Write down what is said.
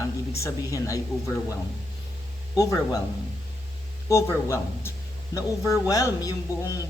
Ang ibig sabihin ay overwhelmed. Overwhelmed. Overwhelmed. Na-overwhelm yung buong